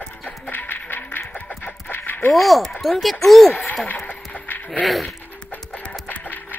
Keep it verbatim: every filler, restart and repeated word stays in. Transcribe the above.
Oh, don't get off.